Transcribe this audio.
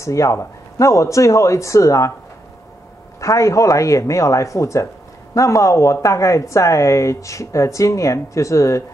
吃药了。那我最后一次啊，他后来也没有来复诊。那么我大概在今年就是。